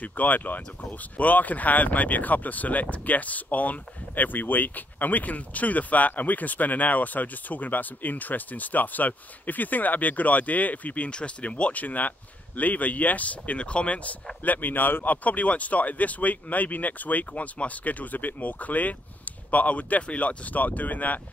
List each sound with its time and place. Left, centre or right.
0.0 s speech: left
11.1 s speech: left
14.4 s speech: left